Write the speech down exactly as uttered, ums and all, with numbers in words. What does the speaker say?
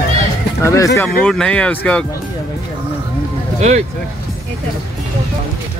अरे इसका मूड नहीं है उसका।